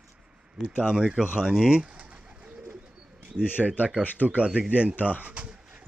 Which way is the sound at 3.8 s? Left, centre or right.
Centre.